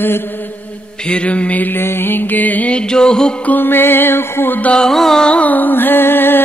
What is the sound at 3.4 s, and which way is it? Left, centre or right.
Music, left.